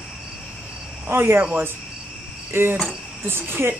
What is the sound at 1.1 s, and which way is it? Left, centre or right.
Speech, right.